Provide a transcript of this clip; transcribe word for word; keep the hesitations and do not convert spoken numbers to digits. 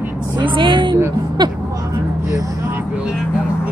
He's in.